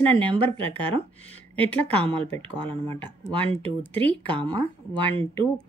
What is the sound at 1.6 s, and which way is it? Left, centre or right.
Speech, centre.